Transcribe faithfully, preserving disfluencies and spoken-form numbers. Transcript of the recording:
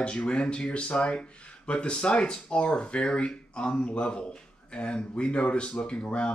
You into your site, but the sites are very unlevel, and we noticed looking around.